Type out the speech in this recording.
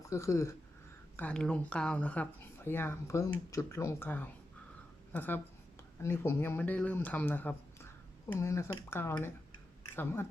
ก็คือ การลงกาวนะครับ พยายามเพิ่มจุดลงกาว นะครับ อันนี้ผมยังไม่ได้เริ่มทำนะครับ พวกนี้นะครับกาวเนี่ย สามารถ